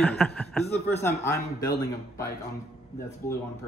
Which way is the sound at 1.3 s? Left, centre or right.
Left.